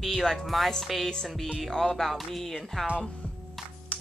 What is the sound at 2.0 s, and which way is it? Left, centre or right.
Speech, centre.